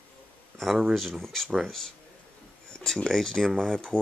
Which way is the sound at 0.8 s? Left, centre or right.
Centre.